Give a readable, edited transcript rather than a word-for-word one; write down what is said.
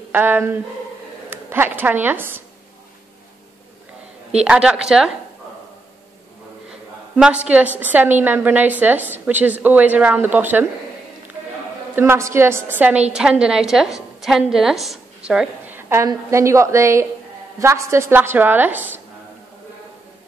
Pectineus, the adductor, musculus semimembranosus, which is always around the bottom, the musculus semitendinosus, sorry. Then you got the vastus lateralis.